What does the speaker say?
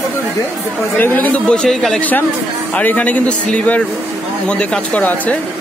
এগুলো কিন্তু বৈশাখী কালেকশন। আর এখানে কিন্তু স্লিভের মধ্যে কাজ করা আছে।